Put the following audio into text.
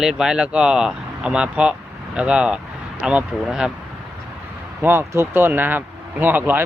ล็ดไว้แล้วก็เอามาเพาะแล้วก็เอามาปลูกนะครับ งอกทุกต้นนะครับ งอก100